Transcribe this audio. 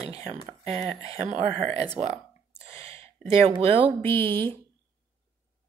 Him or her as well. There will be